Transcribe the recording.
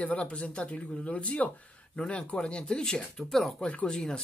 Verrà presentato il liquido dello zio, non è ancora niente di certo, però qualcosina.